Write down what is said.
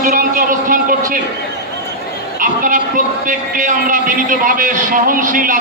দূরান্তে অবস্থান করছেন, আপনারা প্রত্যেককে আমরা বিনীতভাবে সহনশীল।